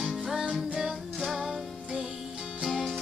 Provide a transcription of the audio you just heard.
From the love they can.